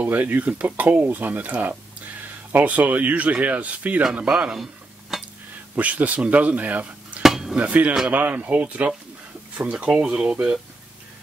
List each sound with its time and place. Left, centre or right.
0.0 s speech: right
5.1 s a sound: centre
5.8 s speech: right
7.2 s a sound: centre
7.5 s speech: right
10.0 s speech: centre